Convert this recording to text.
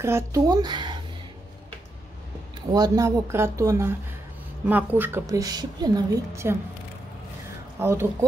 Кротон. У одного кротона макушка прищиплена, видите, а у другого